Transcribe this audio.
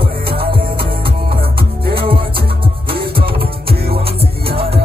They watching, they talking, they want to the other.